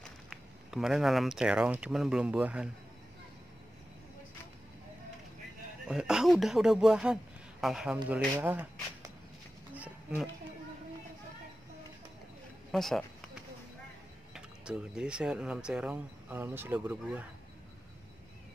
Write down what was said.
Kemarin nanam terong, cuman belum buahan. Oh, udah buahan. Alhamdulillah. Masa? Tuh, jadi saya nanam terong, alhamdulillah sudah berbuah.